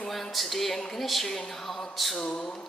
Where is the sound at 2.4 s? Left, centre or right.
Centre.